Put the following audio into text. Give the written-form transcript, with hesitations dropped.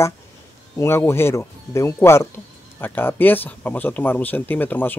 Un agujero de un cuarto a cada pieza. Vamos a tomar un centímetro más o